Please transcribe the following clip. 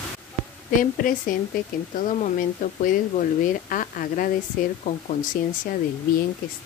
Ten presente que en todo momento puedes volver a agradecer con conciencia del bien que